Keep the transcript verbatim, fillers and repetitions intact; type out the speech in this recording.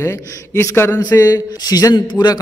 है। इस कारण से सीजन पूरा।